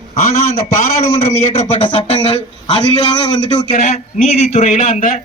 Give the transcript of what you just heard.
ஆனா அந்த பாராளுமன்றம் இயற்றப்பட்ட சட்டங்கள் அதிலாக வந்துட்டு இருக்கிற நீதித்துறையில அந்த